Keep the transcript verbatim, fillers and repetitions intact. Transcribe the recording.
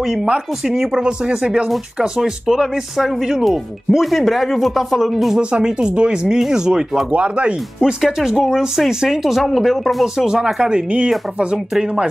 E marca o sininho para você receber as notificações toda vez que sair um vídeo novo. Muito em breve eu vou estar falando dos lançamentos dois mil e dezoito, aguarda aí. O Skechers GOrun seiscentos é um modelo para você usar na academia, para fazer um treino mais